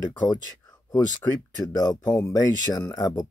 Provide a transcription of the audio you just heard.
Coach who scripted the formation of